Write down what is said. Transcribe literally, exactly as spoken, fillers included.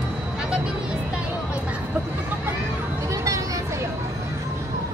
Napabilis tayo kay Papa. Bigla tayo ngayon sa'yo.